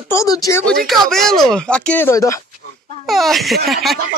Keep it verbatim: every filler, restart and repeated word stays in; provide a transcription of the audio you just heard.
Todo tipo de cabelo. Aqui, doido.